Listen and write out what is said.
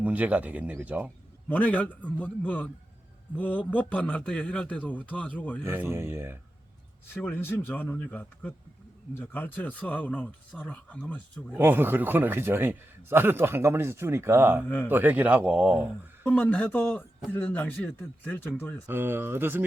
문제가 되겠네, 그죠? 모내기 모판 할 때 일할 때도 도와주고 이래서 시골 인심 좋아하니까 그 이제 갈치에 수확하고 나면 쌀을 한 가마씩 주고 이래. 그렇구나, 그죠? 쌀을 또 한 가마니씩 주니까 또 해결하고. 그것만 해도 1년 양식이 될 정도였어요. 어떻습니까?